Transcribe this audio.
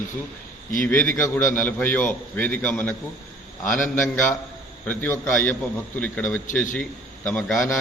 ఈ వేదిక కూడా 40వ వేదిక. మనకు ఆనందంగా ప్రతి ఒక్క అయ్యప్ప భక్తులు ఇక్కడ వచ్చేసి తమ గానా.